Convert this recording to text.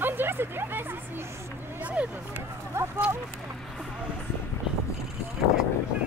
On dirait que c'est des fesses ici. Papa.